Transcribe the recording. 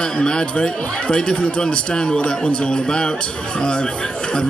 Mad, very, very difficult to understand what that one's all about. I've